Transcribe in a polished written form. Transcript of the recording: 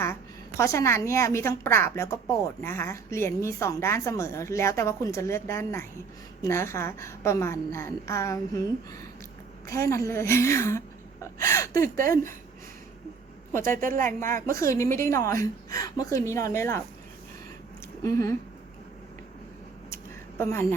เพราะฉะนั้นเนี่ยมีทั้งปราบแล้วก็โปรดนะคะ เหรียญมีสองด้านเสมอ แล้วแต่ว่าคุณจะเลือกด้านไหนนะคะ ประมาณนั้น แค่นั้นเลย ตื่นเต้น หัวใจเต้นแรงมาก เมื่อคืนนี้ไม่ได้นอน เมื่อคืนนี้นอนไม่หลับ อือฮึ ประมาณนั้น